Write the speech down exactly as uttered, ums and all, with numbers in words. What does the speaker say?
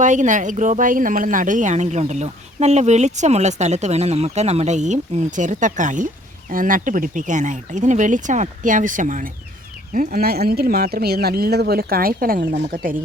Bag grow bag നമ്മൾ നടുകയാണെങ്കിലുണ്ടല്ലോ, നല്ല വെളിച്ചമുള്ള സ്ഥലത്ത് വേണം നമുക്ക് നമ്മുടെ ഈ ചെറുതക്കാളി നട്ടുപിടിപ്പിക്കാനായിട്ട്. ഇതിന് വെളിച്ചം അത്യാവശ്യമാണ്. എന്നാൽ എങ്കിൽ മാത്രമേ ഇത് നല്ലതുപോലെ കായ്ഫലങ്ങൾ നമുക്ക് തരിക.